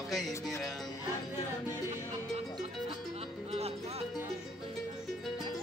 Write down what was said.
Kai mirang.